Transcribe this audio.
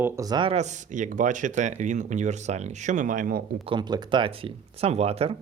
Зараз, як бачите, він універсальний. Що ми маємо у комплектації? Сам ватер.